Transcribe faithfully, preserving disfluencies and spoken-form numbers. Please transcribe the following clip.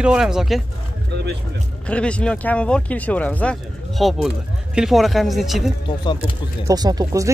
Beraveramiz aka. Qirq besh million. Qirq besh million kami bor, kelishaveramiz, ha? Xo'p, bo'ldi. Telefon raqamingiz necha edi? To'qson to'qqiz. To'qson to'qqiz.